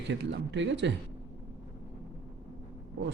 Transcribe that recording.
লিখে দিলাম, ঠিক আছে।